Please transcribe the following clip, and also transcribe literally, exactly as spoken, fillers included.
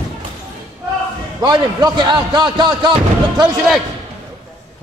Ride him, block it out, guard, guard, guard. Look, close your leg.